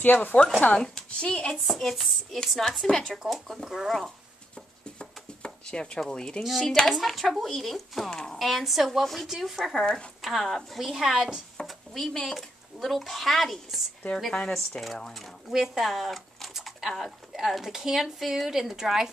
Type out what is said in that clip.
Do you have a forked tongue? It's not symmetrical. Good girl. Does she have trouble eating or anything? She does have trouble eating. Aww. And so what we do for her, we make little patties. They're kind of stale, I know. With the canned food and the dry